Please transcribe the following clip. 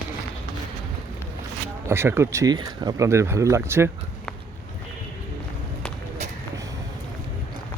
আশা করছি আপনাদের ভালো লাগছে।